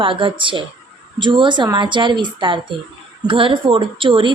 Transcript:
સ્વાગત છે. જુઓ સમાચાર વિસ્તારથી. ઘરફોડ ચોરી.